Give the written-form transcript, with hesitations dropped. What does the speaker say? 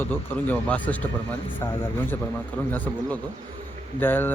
होतो, करून घ्या 62 प्रमाणे, 6200 प्रमाणे करून घ्या असं बोललो होतो. द्यायला.